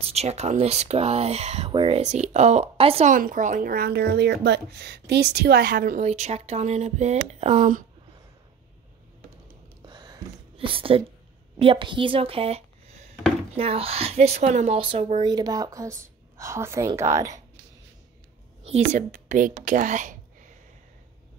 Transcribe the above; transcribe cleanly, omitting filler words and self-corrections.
Let's check on this guy. Where is he? Oh, I saw him crawling around earlier, but these two I haven't really checked on in a bit. Yep, he's okay. Now, this one I'm also worried about because, oh, thank God. He's a big guy.